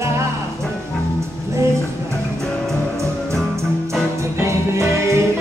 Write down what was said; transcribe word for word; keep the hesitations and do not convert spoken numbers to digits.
Place is right. Baby.